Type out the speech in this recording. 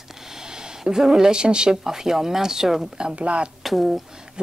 The relationship of your menstrual blood to the